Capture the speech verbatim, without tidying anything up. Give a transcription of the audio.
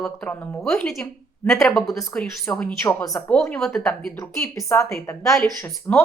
Електронному вигляді. Не треба буде, скоріш всього, нічого заповнювати, там від руки писати і так далі, щось вносити.